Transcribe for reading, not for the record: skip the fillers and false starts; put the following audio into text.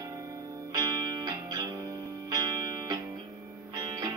(no speech)